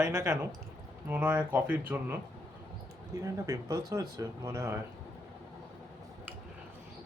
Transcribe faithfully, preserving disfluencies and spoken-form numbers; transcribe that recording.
না কেন, মনে হয় কফির জন্য। কি একটা পিম্পলস হয়েছে মনে হয়।